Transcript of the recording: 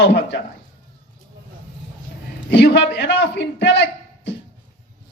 আহ্বান জানাই। You have enough intellect.